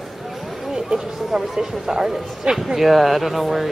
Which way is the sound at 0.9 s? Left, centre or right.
Centre.